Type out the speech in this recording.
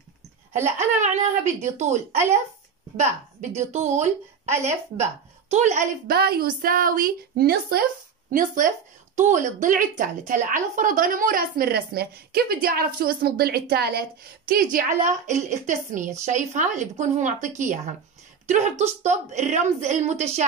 هلا أنا معناها بدي طول ألف باء، بدي طول ألف باء. طول ألف باء يساوي نصف طول الضلع الثالث. هلا على فرض أنا مو راسم الرسمة، كيف بدي أعرف شو اسم الضلع الثالث؟ بتيجي على التسمية، شايفها اللي بكون هو معطيك إياها، بتروح بتشطب الرمز المتشابه.